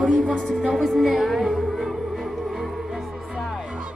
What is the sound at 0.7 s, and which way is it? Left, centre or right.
Music, centre.